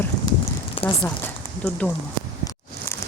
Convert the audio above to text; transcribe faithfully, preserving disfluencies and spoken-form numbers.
Назад додому.